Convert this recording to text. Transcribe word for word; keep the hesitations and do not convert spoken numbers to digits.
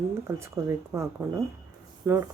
ಕಲಿಸ್ಕೋಬೇಕು ಹಾಕ್ಕೊಂಡು ನೋಡ್ಕೊ.